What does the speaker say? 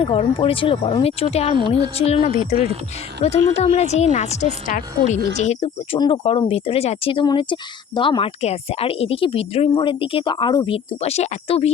গরম পড়েছিল, গরমের চোটে আর মনে হচ্ছিল না ভেতরে ঢুকে। প্রথমত আমরা যে নাচটা স্টার্ট করিনি, যেহেতু প্রচণ্ড গরম, ভেতরে যাচ্ছি তো মনে হচ্ছে দম আটকে আসছে। আর এদিকে বিদ্রোহী মোড়ের দিকে তো আরও ভিড়, দুপাশে এত ভিড়।